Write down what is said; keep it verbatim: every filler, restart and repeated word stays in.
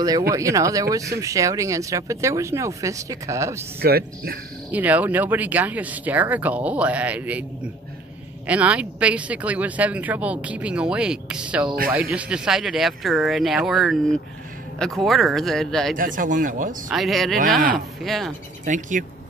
There was, you know, there was some shouting and stuff, but there was no fisticuffs. Good. You know, nobody got hysterical. I, and I basically was having trouble keeping awake, so I just decided after an hour and a quarter that I'd, That's how long that was? I'd had Wow. enough, yeah. Thank you.